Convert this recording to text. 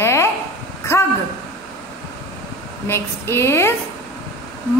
है खग। Next is.